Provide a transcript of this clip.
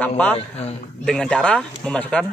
Sampah dengan cara memasukkan.